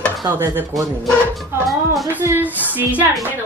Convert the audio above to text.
倒在这锅里面。哦，就是洗一下里面的。